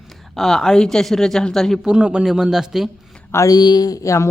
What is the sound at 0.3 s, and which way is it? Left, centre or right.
Speech, centre.